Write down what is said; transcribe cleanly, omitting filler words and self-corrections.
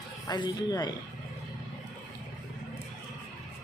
ไปเรื่อยๆ